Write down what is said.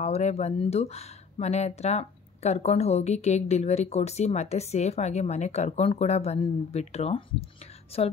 ಅವರೇ ಬಂದು ಮನೆ ಹತ್ರ ಕರ್ಕೊಂಡು ಹೋಗಿ ಕೇಕ್ ಡೆಲಿವರಿ ಕೊಡಿಸಿ ಮತ್ತು ಸೇಫಾಗಿ ಮನೆಗೆ ಕರ್ಕೊಂಡು ಕೂಡ ಬಂದುಬಿಟ್ರು. ಸ್ವಲ್ಪ.